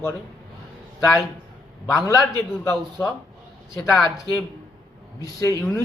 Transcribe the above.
করে। তাই বাংলার যে দুর্গা উৎসব, সেটা আজকে বিশ্বের।